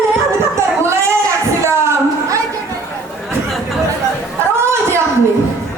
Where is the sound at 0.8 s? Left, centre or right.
Right.